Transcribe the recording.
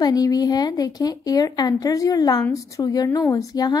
बनी हुई है, देखें, air enters your lungs through your nose. यहाँ।